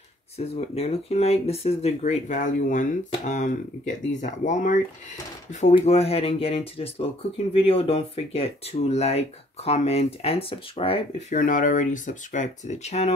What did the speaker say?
This is what they're looking like. This is the Great Value ones. You get these at Walmart. Before we go ahead and get into this little cooking video, don't forget to like, comment, and subscribe if you're not already subscribed to the channel.